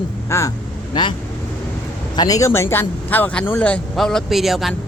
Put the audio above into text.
นะ คันนี้ก็เหมือนกันเท่ากับคันนู้นเลยเพราะรถปีเดียวกัน